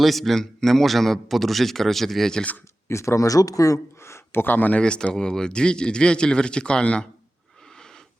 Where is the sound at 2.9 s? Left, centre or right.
Left.